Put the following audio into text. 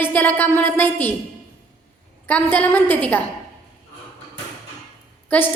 त्याला काम म्हणत नाही ती. काम त्याला म्हणते ती का? कष्ट.